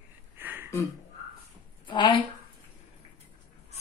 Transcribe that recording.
Bye.